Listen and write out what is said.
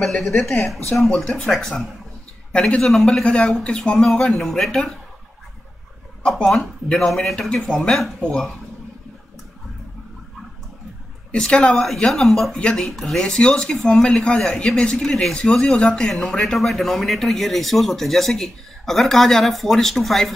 में लिख देते हैं उसे हम बोलते हैं फ्रैक्शन। यानी कि जो नंबर लिखा जाएगा वो किस फॉर्म में होगा, numerator upon denominator के फॉर्म में होगा। इसके अलावा यह नंबर यदि रेशियोज की फॉर्म में लिखा जाए, ये बेसिकली रेशियोज ही हो जाते हैं, numerator bye denominator ये रेशियोज होते हैं। जैसे कि अगर कहा जा रहा है 4:5।